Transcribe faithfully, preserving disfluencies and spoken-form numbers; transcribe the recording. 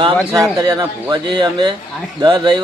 ગામ સાકરિયાના ભુવાજી અમે દર રવિવાર.